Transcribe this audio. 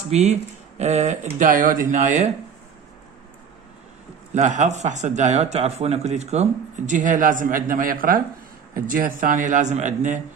بالدايود هنايا. لاحظ فحص الدايود تعرفونه كلكم، الجهة لازم عندنا ما يقرأ، الجهة الثانية لازم عندنا.